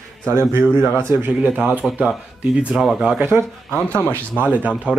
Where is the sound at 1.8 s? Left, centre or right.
Centre.